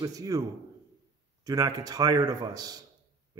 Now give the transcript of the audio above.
With you. Do not get tired of us.